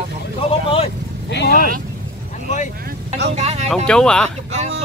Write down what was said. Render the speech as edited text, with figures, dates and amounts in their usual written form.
Số 40. 40. Anh Huy. Anh con cá. Ông chú hả?